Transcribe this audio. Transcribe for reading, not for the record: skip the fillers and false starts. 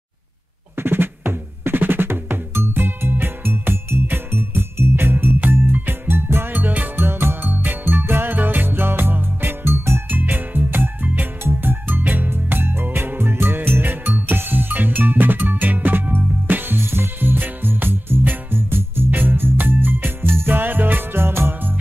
Guide us, German. Guide us, German. Oh yeah. Guide us, German.